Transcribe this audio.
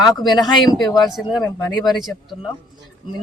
మాకు మినహాయింపు ఇవ్వాల్సిందిగా మేము మరీ మరీ చెప్తున్నాం.